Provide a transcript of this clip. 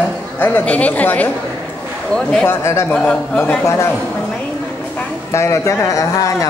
Ấy là từng khoa chứ. Một khoa ở đây, một khoa đâu? Đây là chắc hai nhà.